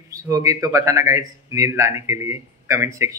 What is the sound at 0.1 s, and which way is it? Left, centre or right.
Speech, centre.